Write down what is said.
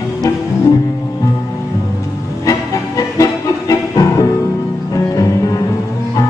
(no speech)